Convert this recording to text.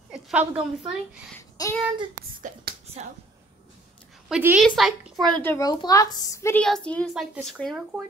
It's probably gonna be funny, and it's good. So, wait, do you use like for the Roblox videos? Do you use like the screen recorder?